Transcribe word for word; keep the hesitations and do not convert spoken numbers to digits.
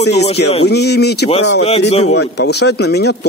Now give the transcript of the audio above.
Полицейские, вы не имеете права Вас как перебивать, зовут? Повышать на меня тон.